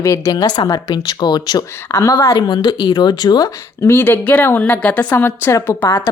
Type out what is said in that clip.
నైవేద్యంగా సమర్పించుకోవచ్చు. అమ్మవారి ముందు ఈరోజు మీ దగ్గర ఉన్న గత సంవత్సరపు పాత